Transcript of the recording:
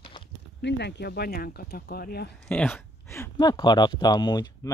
Mindenki a banyánkat akarja. Ja, megharapta amúgy.